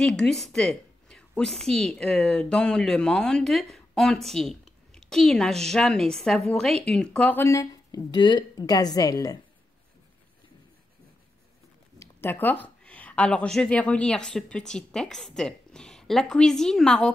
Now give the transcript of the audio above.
Déguste aussi dans le monde entier. Qui n'a jamais savouré une corne de gazelle? D'accord? Alors, je vais relire ce petit texte. La cuisine marocaine.